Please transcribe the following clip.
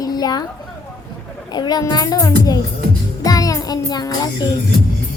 ഇല്ല, എവിടെ എങ്ങാണ്ടും ഉണ്ട് ഗൈസ്. ഇതാണ് ഞങ്ങളെ സ്റ്റേജ്.